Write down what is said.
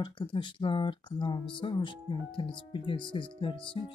Arkadaşlar, kanalımıza hoş geldiniz. Bugün sizler için